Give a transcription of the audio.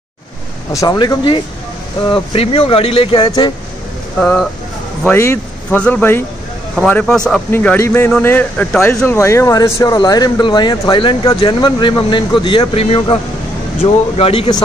अस्सलाम वालेकुम जी। प्रीमियो गाड़ी लेके आए थे वहीद फजल भाई हमारे पास। अपनी गाड़ी में इन्होंने टाइल्स डलवाए हैं हमारे से और अलाई रिम डलवाए हैं। थाईलैंड का जेन्युइन रिम हमने इनको दिया है प्रीमियो का, जो गाड़ी के साथ।